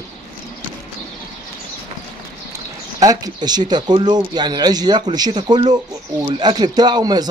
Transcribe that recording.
اكل الشتاء كله، يعني العجل ياكل الشتاء كله والأكل بتاعه ما.